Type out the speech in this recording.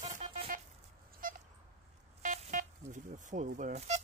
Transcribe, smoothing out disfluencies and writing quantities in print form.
There's a bit of foil there.